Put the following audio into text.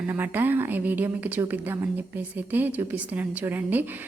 అన్నమాట. ఈ వీడియో మీకు చూపిద్దామని చెప్పేసి అయితే చూపిస్తున్నాను చూడండి.